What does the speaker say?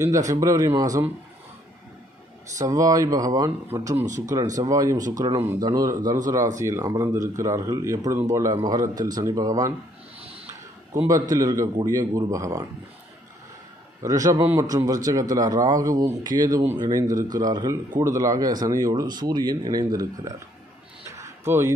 இந்த பிப்ரவரி மாதம் செவ்வாய் பகவான் மற்றும் சுக்கிரன், செவ்வாயும் சுக்கிரனும் தனுசு ராசியில் அமர்ந்திருக்கிறார்கள். எப்பொழுதும் போல மகரத்தில் சனி பகவான், கும்பத்தில் இருக்கக்கூடிய குரு பகவான், ரிஷபம் மற்றும் விருச்சகத்தில் ராகுவும் கேதுவும் இணைந்திருக்கிறார்கள். கூடுதலாக சனியோடு சூரியன் இணைந்திருக்கிறார். இப்போ.